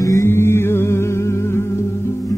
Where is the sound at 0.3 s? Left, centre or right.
Left.